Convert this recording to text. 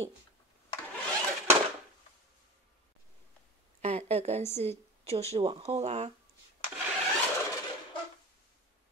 按2根4就是往后啦。